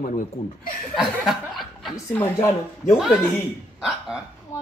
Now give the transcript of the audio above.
Ni wekundu. Hii si manjano, nyeupe ni hii. Ah ah.